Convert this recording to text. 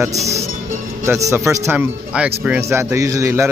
That's the first time I experienced that. They usually let